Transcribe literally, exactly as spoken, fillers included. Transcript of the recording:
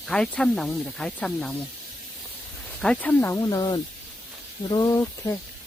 갈참나무입니다. 갈참나무. 갈참나무는 이렇게.